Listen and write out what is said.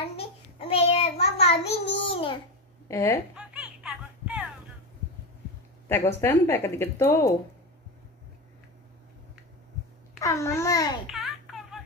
Vovó menina. É? Você está gostando? Tá gostando, Beca? Diga, tô. Ah, mamãe.